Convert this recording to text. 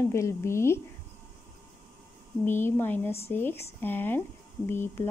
Will be b minus 6 and b plus.